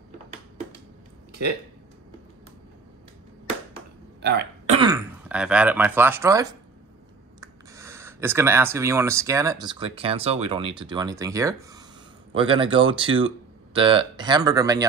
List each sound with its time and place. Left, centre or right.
4.2 s throat clearing: right
4.7 s speech: centre